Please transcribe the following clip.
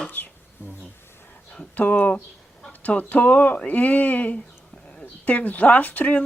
То і тих застріл.